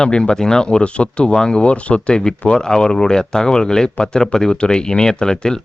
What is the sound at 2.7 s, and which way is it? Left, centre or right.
Speech, centre.